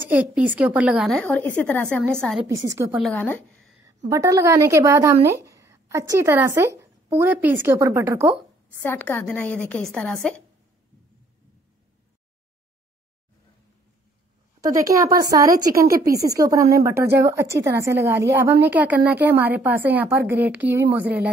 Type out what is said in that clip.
एक पीस के ऊपर लगाना है और इसी तरह से हमने सारे पीसेस के ऊपर लगाना है। बटर लगाने के बाद हमने अच्छी तरह से पूरे पीस के ऊपर बटर को सेट कर देना है। ये देखिए इस तरह से। तो देखिए यहाँ पर सारे चिकन के पीसेस के ऊपर हमने बटर जो है वो अच्छी तरह से लगा लिया। अब हमने क्या करना है कि हमारे पास है यहाँ पर ग्रेट की हुई मोज़रेला।